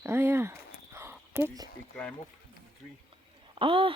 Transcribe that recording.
Ah ja. Kijk. He climb up the tree. Ah.